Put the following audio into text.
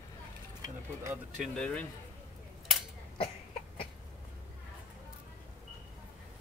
Gonna put the other tinder in.